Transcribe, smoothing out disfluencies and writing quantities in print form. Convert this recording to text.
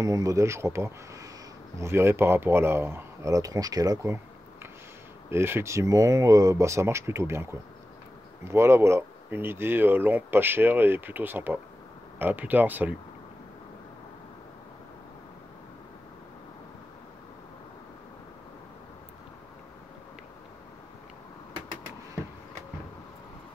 Nom de modèle, je crois pas. Vous verrez par rapport à la tronche qu'elle a, quoi. Et effectivement, ça marche plutôt bien, quoi. Voilà, voilà. Une idée lampe pas chère et plutôt sympa. À plus tard, salut.